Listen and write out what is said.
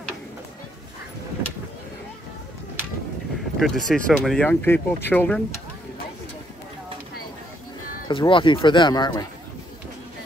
Good to see so many young people, children. Because we're walking for them, aren't we?